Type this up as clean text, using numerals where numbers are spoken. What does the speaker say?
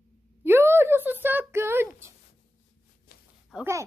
Yeah, just a second. Okay.